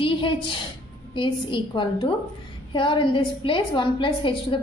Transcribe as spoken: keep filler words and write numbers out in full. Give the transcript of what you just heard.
G H is equal to, here in this place one plus h to the